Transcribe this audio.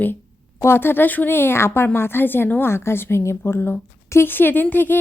কথাটা শুনে আপার মাথায় যেন আকাশ ভেঙে পড়ল। ঠিক সেদিন থেকে।